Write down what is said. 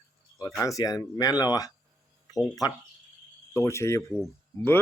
ก็ทางเสียแม่นแล้ววะ พงษ์พัฒน์ โตชัยภูมิ